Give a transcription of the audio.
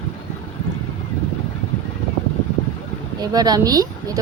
এবার আমি এটা